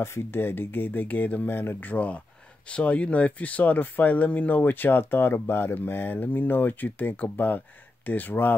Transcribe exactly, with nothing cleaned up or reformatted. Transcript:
He did. They gave, they gave the man a draw. So, you know, if you saw the fight, let me know what y'all thought about it, man. Let me know what you think about this robbery.